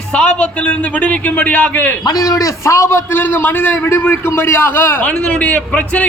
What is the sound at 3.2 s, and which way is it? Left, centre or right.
A man's voice, left.